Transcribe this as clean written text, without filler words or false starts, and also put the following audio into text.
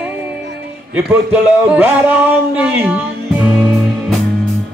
You put the load right on me.